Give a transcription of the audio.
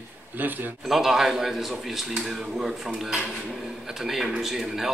lived in. Another highlight is obviously the work from the Ateneum Museum in